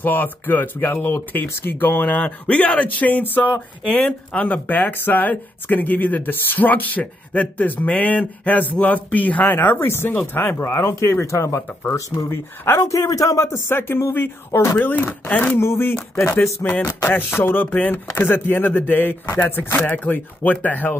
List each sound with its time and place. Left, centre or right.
0.0 s speech: left
3.8 s a man's voice: centre; by 14.8 s left
14.8 s speech: left
15.6 s speech: left